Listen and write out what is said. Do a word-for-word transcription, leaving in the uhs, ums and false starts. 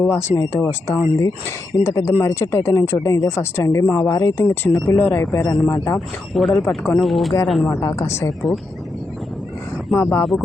వాసన అయితే వస్తూ ఉంది. ఇంత పెద్ద మర్రి చెట్టు అయితే నేను చూడడం ఇదే ఫస్ట్ అండి. మా వారైతే ఇంకా చిన్నపిల్లలు అయిపోయారనమాట. ఊడలు పట్టుకొని ఊగారనమాట కాసేపు. మా బాబు.